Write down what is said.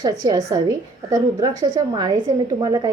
असावी. आता रुद्राक्षाच्या माळेचे मी तुम्हाला काही